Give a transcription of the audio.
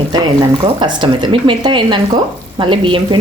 మెత్తగా అయిందనుకో కష్టమవుతుంది. మీకు మెత్తగా అయిందనుకో మళ్ళీ బియ్యం పిండి.